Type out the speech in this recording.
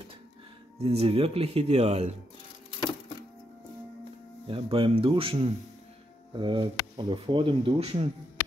Sind sie wirklich ideal. Ja, beim Duschen oder vor dem Duschen.